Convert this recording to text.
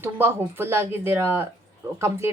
ತುಂಬ ಹೋಪ್ಫುಲ್ ಆಗಿದ್ದೀರಾ, ಕಂಪ್ಲೀಟ್.